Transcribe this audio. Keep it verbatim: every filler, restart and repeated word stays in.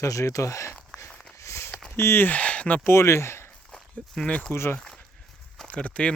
Жито. І на полі не хужа картина.